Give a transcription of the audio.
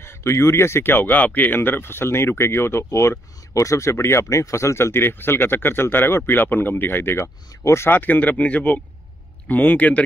तो यूरिया से क्या होगा, आपके अंदर फसल नहीं रुकेगी तो और सबसे बढ़िया अपनी फसल चलती रहे, फसल का चक्कर चलता रहेगा और पीलापन कम दिखाई देगा। और साथ के अंदर अपनी जब वो मूंग के अंदर।